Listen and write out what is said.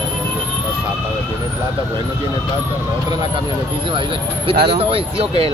Esta zapa que tiene plata, pues él no tiene plata. La otra en la camionetísima dice, este está vencido que.